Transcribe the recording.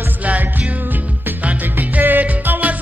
Like you can't take the 8 hours.